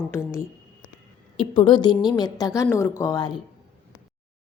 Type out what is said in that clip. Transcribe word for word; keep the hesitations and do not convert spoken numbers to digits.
ఉంటుంది. ఇప్పుడు దీన్ని మెత్తగా నూరుకోవాలి.